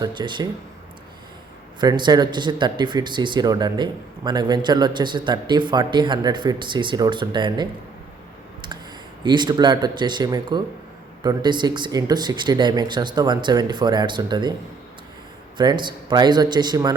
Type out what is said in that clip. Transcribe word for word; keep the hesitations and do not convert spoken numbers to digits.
వచ్చేసి front side వచ్చేసి thirty feet CC road అండి. మనకు వెంచర్లో వచ్చేసి thirty forty hundred feet C C roads ఉంటాయండి. ఈస్ట్ ప్లాట్ వచ్చేసి మీకు twenty six into sixty డైమెన్షన్స్తో one seventy four yards ఉంటుంది. ఫ్రెండ్స్, ప్రైస్ వచ్చేసి మనం.